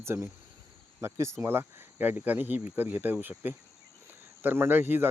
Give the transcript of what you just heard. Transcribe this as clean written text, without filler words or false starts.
जमीन नक्कीच तुम्हाला या ठिकाणी ही विकत घेता येऊ शकते. तर मंडळी, ही जागा.